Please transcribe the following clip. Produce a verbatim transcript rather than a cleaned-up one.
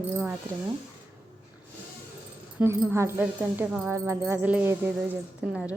ఇవి మాత్రమే. నేను మాట్లాడుతుంటే మా వారు మధ్య మధ్యలో ఏదేదో చెప్తున్నారు.